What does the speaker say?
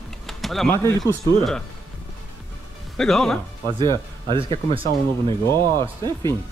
Olha a máquina de costura. Legal, né? Fazer, às vezes quer começar um novo negócio, enfim.